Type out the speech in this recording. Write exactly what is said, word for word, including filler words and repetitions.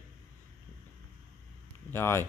Rồi.